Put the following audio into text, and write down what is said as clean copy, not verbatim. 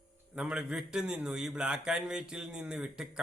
നമ്മൾ വിട്ടുനിന്നു, ഈ black and വൈറ്റിൽ നിന്ന് വിട്ട്.